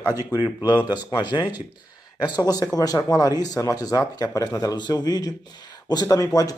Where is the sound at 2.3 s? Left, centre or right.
Left.